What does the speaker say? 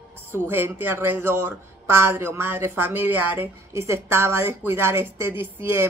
Su gente alrededor, padre o madre, familiares, y se estaba a descuidar este diciembre.